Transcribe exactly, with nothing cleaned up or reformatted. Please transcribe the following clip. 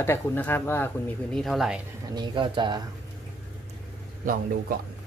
แต่คุณนะครับว่าคุณมีพื้นที่เท่าไหร่ อันนี้ก็จะ ลองดูก่อน